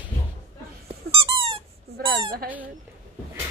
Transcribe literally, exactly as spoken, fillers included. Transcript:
Bra, dai.